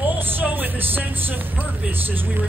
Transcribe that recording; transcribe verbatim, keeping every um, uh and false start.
Also with a sense of purpose, as we were.